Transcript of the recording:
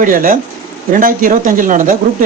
வீடியோவில் 2025இல் நடந்த குரூப் 2.